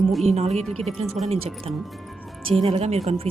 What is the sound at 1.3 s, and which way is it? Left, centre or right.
Speech, right.